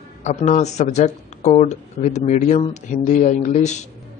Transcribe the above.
अपना subject code with medium Hindi या English.